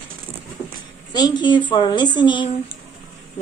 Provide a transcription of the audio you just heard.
Thank you for listening.